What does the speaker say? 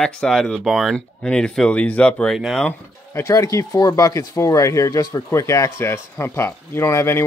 Back side of the barn. I need to fill these up right now. I try to keep 4 buckets full right here just for quick access. Huh, Pop? You don't have any.